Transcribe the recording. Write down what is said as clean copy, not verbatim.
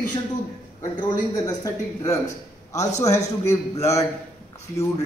Addition to controlling the anesthetic drugs, also has to give blood, fluid.